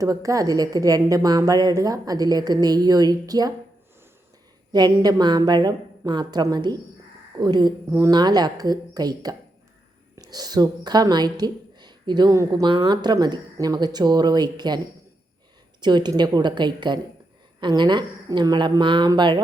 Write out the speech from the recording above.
വെക്കുക. അതിലേക്ക് 2 മാമ്പഴം ഇടുക. അതിലേക്ക് നെയ്യ് ഒഴിക്കുക. 2 മാമ്പഴം മാത്രം മതി, ഒരു മൂന്നാലാൾക്ക് കഴിക്കാം സുഖമായിട്ട്. ഇതും മാത്രം മതി നമുക്ക് ചോറ് വയ്ക്കാൻ, ചോറ്റിന്റെ കൂടെ കഴിക്കാൻ. അങ്ങനെ നമ്മളെ മാമ്പഴം.